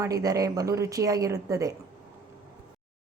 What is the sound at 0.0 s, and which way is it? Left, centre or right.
Speech, centre.